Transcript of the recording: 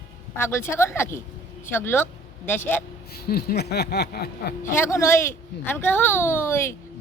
পাগল ছাগল নাকি সব লোক দেশের? সে এখন ওই আমি কই ওই।